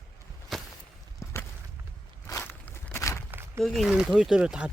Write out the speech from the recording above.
여기 있는 돌들을 다.